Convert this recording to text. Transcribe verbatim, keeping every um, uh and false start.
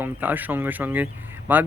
এবং তার সঙ্গে সঙ্গে।